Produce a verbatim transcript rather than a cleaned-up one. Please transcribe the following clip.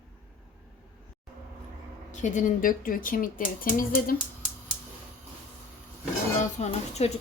Kedinin döktüğü kemikleri temizledim. Ondan sonra çocuk.